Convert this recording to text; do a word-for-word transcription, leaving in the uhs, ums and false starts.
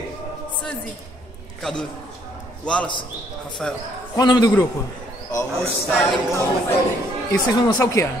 Suzy. Cadu. Wallace. Rafael. Qual é o nome do grupo? All Style Company. E vocês vão lançar o quê?